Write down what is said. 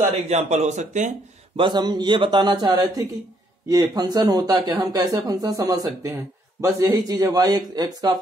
सारे एग्जाम्पल हो सकते हैं। बस हम ये बताना चाह रहे थे कि ये फंक्शन होता क्या, हम कैसे फंक्शन समझ सकते हैं, बस यही चीज है। वाई एक्स का।